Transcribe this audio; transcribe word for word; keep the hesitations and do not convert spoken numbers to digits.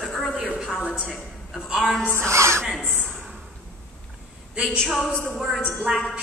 The earlier politic of armed self-defense. They chose the words Black.